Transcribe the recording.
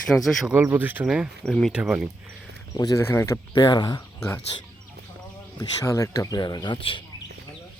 আছে সকল প্রতিষ্ঠানে মিঠা পানি। ওই যে দেখেন একটা পেয়ারা গাছ, বিশাল একটা পেয়ারা গাছ।